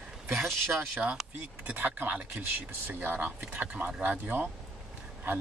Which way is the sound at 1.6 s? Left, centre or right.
Right.